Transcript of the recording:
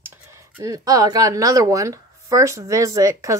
Oh, I got another one. First Visit, because